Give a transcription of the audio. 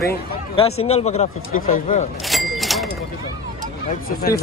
क्या सिंगल बकरा 55? 50।